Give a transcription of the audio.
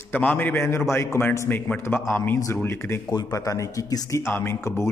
तमाम मेरे बहन और भाई कमेंट्स में एक मरतबा आमीन ज़रूर लिख दें, कोई पता नहीं कि किसकी आमीन कबूल।